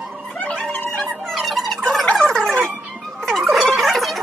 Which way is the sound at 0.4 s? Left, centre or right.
Left.